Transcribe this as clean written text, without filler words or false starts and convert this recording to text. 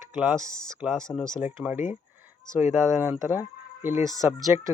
ಕ್ಲಾಸನ್ನು select ಮಾಡಿ. So ಇದಾದ ನಂತರ ಇಲ್ಲಿ ಸಬ್ಜೆಕ್ಟ್.